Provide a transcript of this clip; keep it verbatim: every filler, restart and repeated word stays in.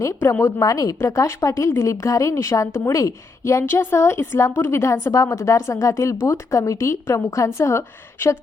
प्रमोद माने, प्रकाश पाटील, दिलीप घारे, निशांत मुडे यांच्यासह इस्लामपूर विधानसभा मतदारसंघातील बूथ कमिटी प्रमुखांसह.